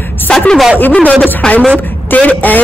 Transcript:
Second of all, even though the time loop did end